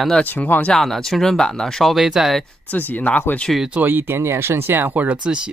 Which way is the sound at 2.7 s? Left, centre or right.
Left.